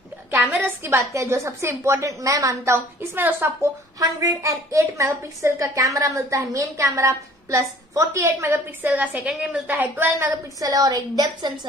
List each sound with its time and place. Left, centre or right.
0.3 s a sound: right
0.8 s a woman's voice: right
4.0 s a woman's voice: right
8.5 s a woman's voice: right
10.1 s a woman's voice: right